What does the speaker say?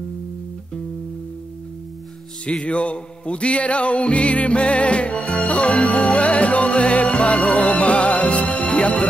Si yo pudiera unirme a un vuelo de palomas y